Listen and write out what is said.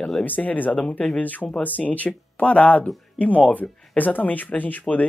Ela deve ser realizada muitas vezes com o paciente parado, imóvel, exatamente para a gente poder